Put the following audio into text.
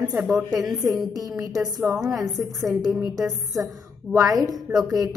About 10 centimeters long and 6 centimeters wide, located.